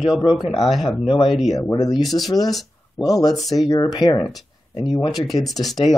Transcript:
Jailbroken? I have no idea. What are the uses for this? Well, let's say you're a parent and you want your kids to stay